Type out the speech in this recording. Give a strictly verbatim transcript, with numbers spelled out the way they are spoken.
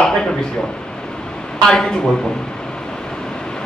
একটু বেশি হবে, আর কিছু বলবো না।